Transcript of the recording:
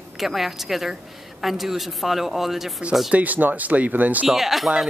Get my act together and do it and follow all the different... So a decent night's sleep and then start planning.